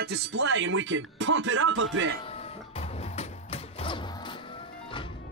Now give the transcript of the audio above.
Display and we can pump it up a bit.